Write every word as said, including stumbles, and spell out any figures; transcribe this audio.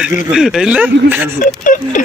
होइन।